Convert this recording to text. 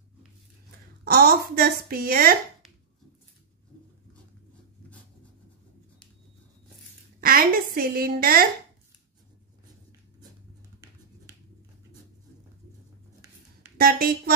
of the sphere and cylinder that equal.